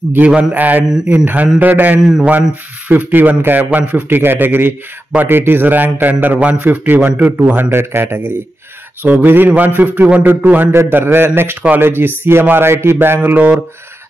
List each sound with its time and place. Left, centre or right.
0.3 s a man's voice: right